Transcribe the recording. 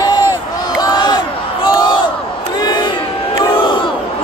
5, 4, 3, 2.